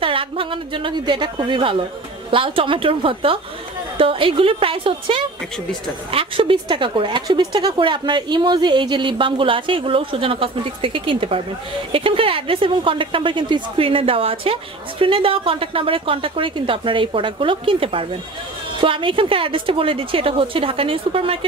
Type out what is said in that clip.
রাগ ভাঙানোর জন্য কিন্তু এটা খুবই ভালো, লাল টমেটোর মতো। তো এইগুলোর প্রাইস হচ্ছে 120 টাকা। 120 টাকা করে। 120 টাকা করে আপনার ইমোজি এই যে লিপ বামগুলো আছে, এগুলো সুজানা কসমেটিক্স থেকে কিনতে পারবেন। এখানকার অ্যাড্রেস এবং কন্ট্যাক্ট নাম্বার কিন্তু স্ক্রিনে দেওয়া আছে। স্ক্রিনে দেওয়া কন্ট্যাক্ট নাম্বারে কন্ট্যাক্ট করে কিন্তু আপনারা এই প্রোডাক্টগুলো কিনতে পারবেন। তো আমি এখানকার অ্যাড্রেসটা বলে দিচ্ছি, এটা হচ্ছে ঢাকা new super market.